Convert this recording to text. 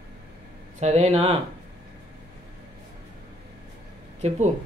సరేనా? చెప్పు.